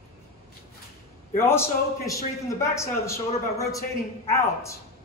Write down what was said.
You also can strengthen the back side of the shoulder by rotating out.